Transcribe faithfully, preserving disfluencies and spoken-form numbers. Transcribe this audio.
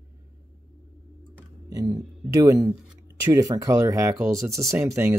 And doing two different color hackles, it's the same thing.